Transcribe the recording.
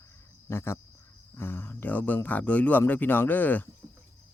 นะครับ เดี๋ยวเบิ่งภาพโดยรวมเด้อพี่น้องเด้อ